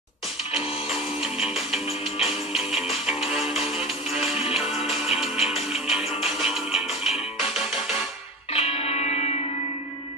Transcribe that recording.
(no speech)